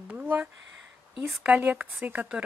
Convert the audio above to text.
Было из коллекции, которая